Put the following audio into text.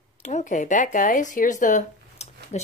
Okay, back guys. Here's the